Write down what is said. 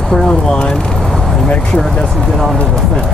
Crown line and make sure it doesn't get onto the fence.